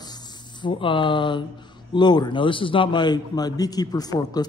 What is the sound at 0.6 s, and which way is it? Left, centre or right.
A man's voice, centre.